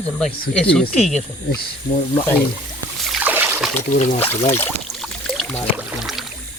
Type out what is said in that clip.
ভাই, এ ছুটি গেছে। কত বড় মাছ ভাই।